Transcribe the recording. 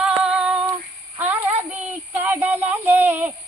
അറബിക്കടലലെ.